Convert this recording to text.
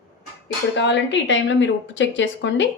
ఇప్పుడు కావాలంటే ఈ టైంలో మీరు ఉప్పు చెక్ చేసుకోండి.